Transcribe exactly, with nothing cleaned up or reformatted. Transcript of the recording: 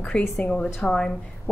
Increasing all the time.